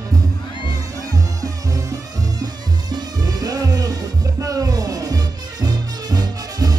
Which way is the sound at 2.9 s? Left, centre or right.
Right.